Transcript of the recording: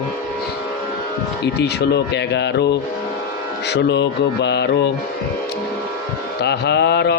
ইতি শ্লোক 11। শ্লোক 12। তাহার।